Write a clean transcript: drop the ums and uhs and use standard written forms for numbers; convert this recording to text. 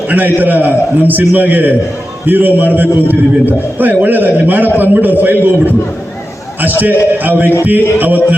ಅಣ್ಣ, ಈ ತರ ನಮ್ಮ ಸಿನಿಮಾಗೆ ಹೀರೋ ಮಾಡಬೇಕು ಅಂತಿದೀವಿ ಅಂತ. "ಓಯ್, ಒಳ್ಳೇದಾಗ್ಲಿ, ಮಾಡಪ್ಪ" ಅಂದ್ಬಿಟ್ಟು ಅವ್ರ ಫೈಲ್ಗೆ ಹೋಗ್ಬಿಟ್ರು ಅಷ್ಟೇ. ಆ ವ್ಯಕ್ತಿ ಅವತ್ತು.